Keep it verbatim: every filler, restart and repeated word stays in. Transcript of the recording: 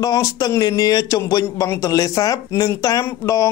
ដងស្ទឹងនានាជុំវិញបឹងទន្លេសាប និងតាមដង